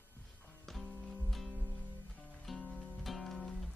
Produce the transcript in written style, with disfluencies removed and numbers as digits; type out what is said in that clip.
(no speech)